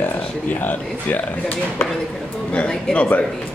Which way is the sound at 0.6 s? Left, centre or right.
Left.